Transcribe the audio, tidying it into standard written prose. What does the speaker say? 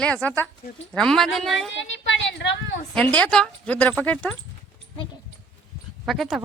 લે સતા રમવા દે ને. એની પણ એને રમવું. એને દે તો રુદ્ર, પકડતો પકડતો.